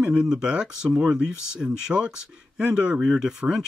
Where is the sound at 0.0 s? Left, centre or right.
Centre.